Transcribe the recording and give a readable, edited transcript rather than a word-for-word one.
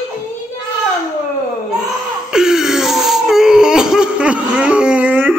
Meu amor.